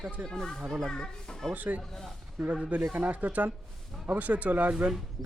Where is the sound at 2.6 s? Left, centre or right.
Right.